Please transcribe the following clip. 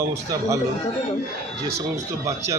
অবস্থা ভালো। যে সমস্ত বাচ্চা।